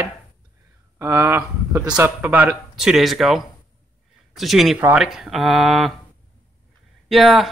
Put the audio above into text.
Put this up about 2 days ago. It's a Geeni product. Yeah,